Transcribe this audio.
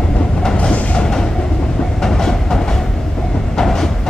(no speech)